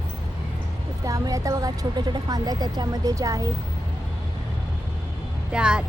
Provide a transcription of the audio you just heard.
त्यामुळे आता बघा, छोट्या छोट्या फांद्या त्याच्यामध्ये ज्या आहेत त्या.